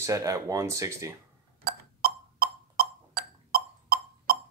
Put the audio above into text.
Set at 160.